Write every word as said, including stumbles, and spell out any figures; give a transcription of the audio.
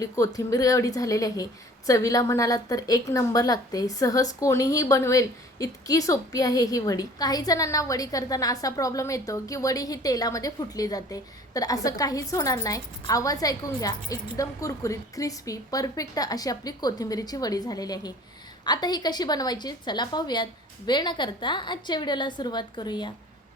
कोथिंबीर वडी झालेली आहे. चवीला म्हणालात तर एक नंबर लागते. सहज कोणीही बनवेल इतकी सोपी आहे ही वडी. काही जणांना वडी करताना असा प्रॉब्लेम येतो की वडी ही तेलामध्ये फुटली जाते, तर असं काहीच होणार नाही. आवाज ऐकून घ्या, एकदम कुरकुरीत, क्रिस्पी, परफेक्ट अशी आपली कोथिंबीरीची वडी झालेली आहे. आता ही कशी बनवायची चला पाहूयात. वेळ न करता आजच्या व्हिडिओला सुरुवात करूया.